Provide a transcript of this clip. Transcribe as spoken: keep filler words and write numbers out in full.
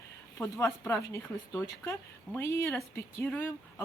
По два справжніх листочка ми її розпікіруємо.